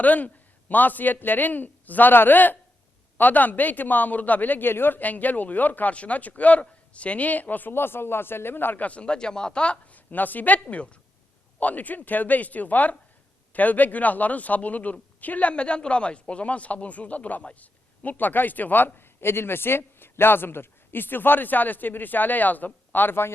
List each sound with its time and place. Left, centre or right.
0.0 s a man's voice: left